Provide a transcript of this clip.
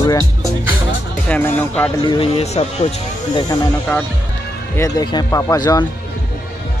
हुए। देखें menu card ली हुई है सब कुछ, देखें मेनू कार्ड, ये देखें पापा जॉन।